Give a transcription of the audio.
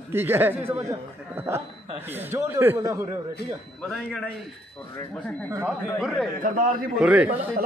ठीक है। समझ जोर जोर बोलना, हुर्रे हुर्रे, ठीक है? पता नहीं कहना जी। हाँ, हुर्रे। सरदार जी। हुर्रे।